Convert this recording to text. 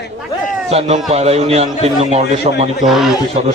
4 নং পায়রা ইউনিয়ন 3 নং ওয়ার্ডের সম্মানিত ইউপি সদস্য।